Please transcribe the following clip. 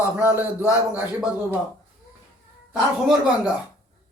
আপনারা লগে দোয়া এবং আশীর্বাদ করবা। তার কোমর ভাঙ্গা।